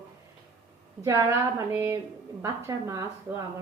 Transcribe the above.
যারা মানে বাচ্চার মা আছো, আমার।